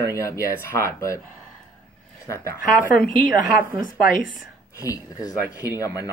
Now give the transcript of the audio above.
Up, yeah, it's hot, but it's not that hot. Hot from heat or hot from spice? Heat, because it's like heating up my